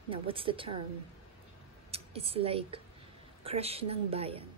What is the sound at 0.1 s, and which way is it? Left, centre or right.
Speech, centre.